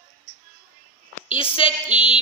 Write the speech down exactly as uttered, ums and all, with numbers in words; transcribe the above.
Z E.